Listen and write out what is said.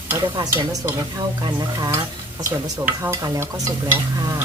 เราจะผัดส่วนผสมให้เข้ากันนะคะพอส่วนผสมเข้ากันแล้วก็สุกแล้วค่ะ